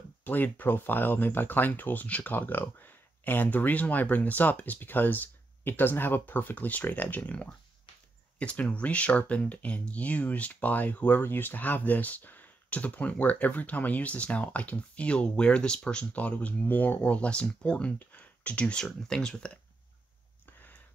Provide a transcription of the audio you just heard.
blade profile made by Clang Tools in Chicago. And the reason why I bring this up is because it doesn't have a perfectly straight edge anymore. It's been resharpened and used by whoever used to have this to the point where every time I use this now, I can feel where this person thought it was more or less important to do certain things with it.